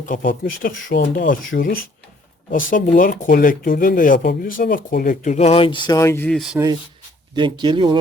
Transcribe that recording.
Kapatmıştık. Şu anda açıyoruz. Aslında bunları kolektörden de yapabiliriz ama kolektörde hangisi hangisine denk geliyor ona.